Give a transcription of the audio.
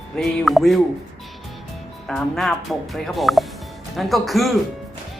รีวิว ตามหน้าปกเลยครับผม นั่นก็คือ